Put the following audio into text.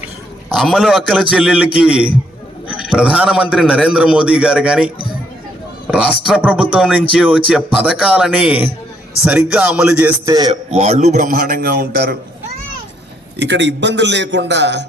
అమ్మలు అక్కల చెల్లెళ్ళకి ప్రధానమంత్రి నరేంద్ర మోదీ గారు కానీ రాష్ట్ర ప్రభుత్వం నుంచి వచ్చే పథకాలని సరిగ్గా అమలు చేస్తే వాళ్ళు బ్రహ్మాండంగా ఉంటారు. ఇక్కడ ఇబ్బందులు లేకుండా.